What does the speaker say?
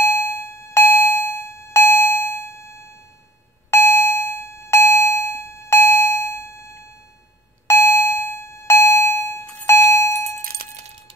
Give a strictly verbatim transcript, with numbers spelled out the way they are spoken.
(no speech)